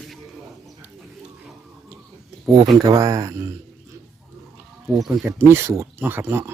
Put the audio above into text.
ปูเพิ่นก็ว่า ปูเพิ่นก็มีสูตรเนาะครับเนาะ